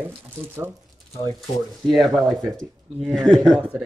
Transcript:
I think so. By like 40. Yeah, by like 50. Yeah, they lost today.